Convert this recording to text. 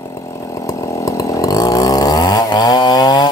(no speech)